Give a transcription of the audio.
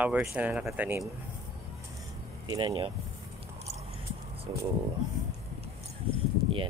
Flowers na nakatanim. Tingnan nyo. So, yan.